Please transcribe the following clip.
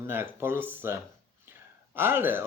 Jak w Polsce. Ale